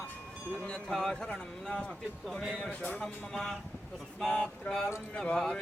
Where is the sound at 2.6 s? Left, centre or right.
Centre.